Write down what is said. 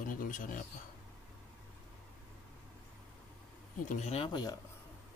Ini tulisannya apa? Ini tulisannya apa ya?